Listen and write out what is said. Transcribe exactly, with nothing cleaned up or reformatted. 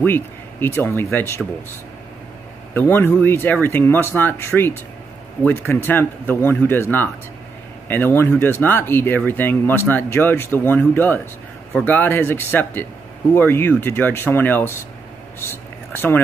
Weak eats only vegetables. The one who eats everything must not treat with contempt the one who does not. And the one who does not eat everything must not judge the one who does. For God has accepted. Who are you to judge someone else? Someone